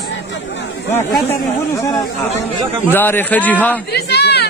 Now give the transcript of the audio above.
دا ریښه جی ها.